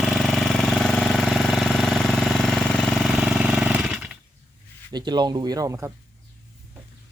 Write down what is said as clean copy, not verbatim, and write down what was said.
เดี๋ยวจะลองดูอีกรอบนะครับ